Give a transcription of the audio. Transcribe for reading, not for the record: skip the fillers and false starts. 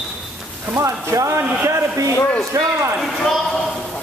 Come on, John, you gotta be John.